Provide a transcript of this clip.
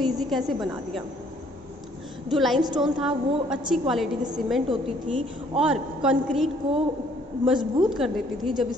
Easy कैसे बना दिया? जो लाइमस्टोन था वो अच्छी क्वालिटी की सीमेंट होती थी और कंक्रीट को मजबूत कर देती थी। जब।